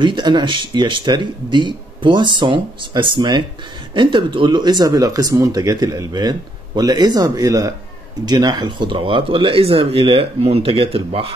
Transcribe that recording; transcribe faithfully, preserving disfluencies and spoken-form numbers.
يريد أن يشتري des poissons، أسماك. أنت بتقول له اذهب إلى قسم منتجات الألبان، ولا اذهب إلى جناح الخضروات، ولا اذهب إلى منتجات البحر.